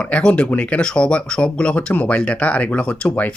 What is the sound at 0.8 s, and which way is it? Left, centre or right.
Speech, centre.